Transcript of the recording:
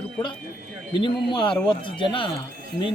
ಕೂಡ ಮಿನಿಮಮ್ 60 ಜನ ಮೀನು.